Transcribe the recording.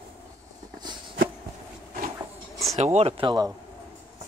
It's a water pillow.